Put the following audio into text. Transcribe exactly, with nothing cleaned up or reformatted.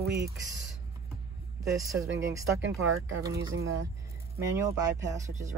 Weeks, this has been getting stuck in park. I've been using the manual bypass, which is